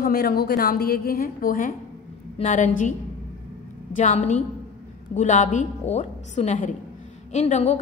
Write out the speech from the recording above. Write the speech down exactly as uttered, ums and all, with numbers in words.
हमें रंगों के नाम दिए गए हैं वो हैं नारंगी, जामुनी, गुलाबी और सुनहरी। इन रंगों।